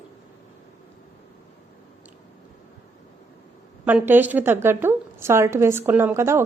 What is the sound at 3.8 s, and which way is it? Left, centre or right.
A woman's voice, centre.